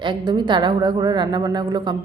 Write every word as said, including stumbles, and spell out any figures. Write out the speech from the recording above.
একদমই তাড়াহুড়া করে রান্নাবান্নাগুলো কমপ্লিট।